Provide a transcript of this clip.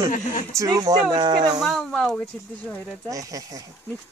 Нэгтээ үлдэхээр мау мау гэж хэлдэг шүү хоёроо за.